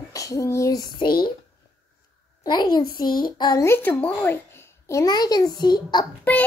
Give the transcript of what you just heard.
Can you see? I can see a little boy and I can see a